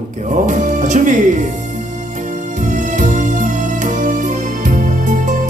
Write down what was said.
볼게요. 자, 준비.